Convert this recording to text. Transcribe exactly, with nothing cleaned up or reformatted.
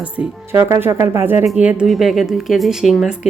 আছি। সকাল সকাল বাজারে গিয়ে দুই ব্যাগে দুই কেজি শিং মাছ।